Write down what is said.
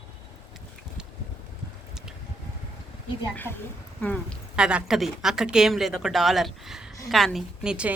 ఇది అక్కది. అది అక్కది. అక్కకేం లేదు, $1. కానీ నీ.